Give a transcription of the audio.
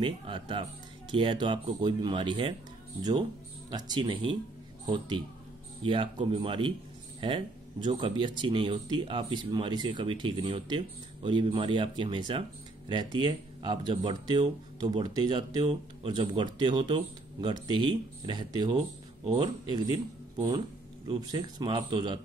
में आता कि यह तो आपको कोई बीमारी है जो अच्छी नहीं होती, ये आपको बीमारी है जो कभी अच्छी नहीं होती, आप इस बीमारी से कभी ठीक नहीं होते और ये बीमारी आपकी हमेशा रहती है। आप जब बढ़ते हो तो बढ़ते जाते हो और जब घटते हो तो घटते ही रहते हो और एक दिन पूर्ण रूप से समाप्त हो जाते।